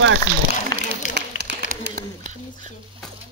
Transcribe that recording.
Максимум.